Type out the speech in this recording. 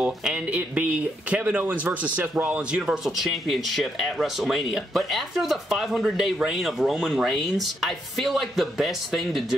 And it be Kevin Owens versus Seth Rollins Universal Championship at WrestleMania. But after the 500-day reign of Roman Reigns, I feel like the best thing to